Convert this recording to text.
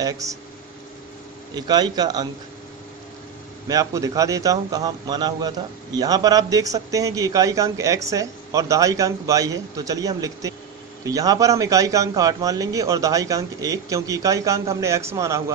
x इकाई का अंक मैं आपको दिखा देता हूँ कहाँ माना हुआ था। यहाँ पर आप देख सकते हैं कि इकाई का अंक x है और दहाई का अंक y है। तो चलिए हम लिखते हैं। तो यहाँ पर हम इकाई का अंक 8 मान लेंगे और दहाई का अंक 1, क्योंकि इकाई का अंक हमने x माना हुआ।